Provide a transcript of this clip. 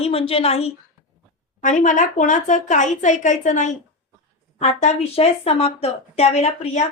म्हणजे नाही आणि मला कोणाचं काहीच ऐकायचं नाही. आता विषय समाप्त. त्यावेळेला प्रिया.